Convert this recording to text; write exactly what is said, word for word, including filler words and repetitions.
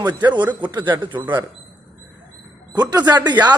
முதலமைச்சர் ஒரு குற்றச்சாட்டு சொல்றாரு. குற்றச்சாட்டு யார்?